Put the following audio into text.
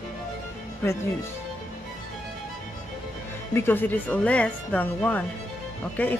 Reduce, because it is less than 1. Okay,